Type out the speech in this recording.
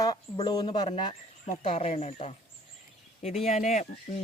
Blue എന്ന് പറഞ്ഞ മൊക്കാറയാണ് കേട്ടോ. ഇത് ഞാൻ.